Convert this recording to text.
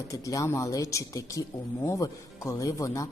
Для малечі такі умови, коли вона.